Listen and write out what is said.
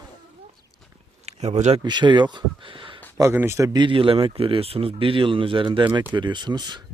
Yapacak bir şey yok. Bakın işte bir yıl emek veriyorsunuz. Bir yılın üzerinde emek veriyorsunuz.